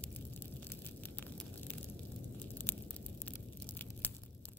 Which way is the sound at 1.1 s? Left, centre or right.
Centre.